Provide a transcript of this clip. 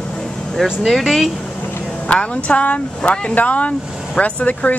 There's Nudie, Island Time, Rockin' Don, rest of the crew.